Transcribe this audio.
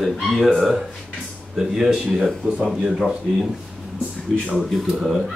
The ear she had put some ear drops in, which I will give to her.